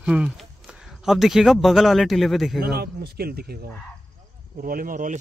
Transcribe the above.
अब दिखेगा बगल वाले टीले पे दिखेगा। ना, मुश्किल दिखेगा। रोले।